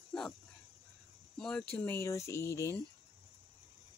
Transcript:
Look, more tomatoes eaten.